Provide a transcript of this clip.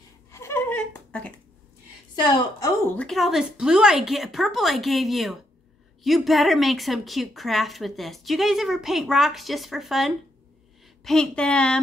Okay. So, oh, look at all this blue I get, purple I gave you. You better make some cute craft with this. Do you guys ever paint rocks just for fun? Paint them.